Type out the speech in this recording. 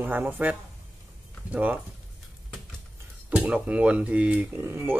Hai MOSFET. Đó. Tụ lọc nguồn thì cũng mỗi.